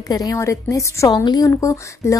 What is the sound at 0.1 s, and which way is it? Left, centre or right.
A woman's voice, left.